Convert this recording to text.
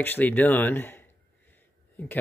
Actually done.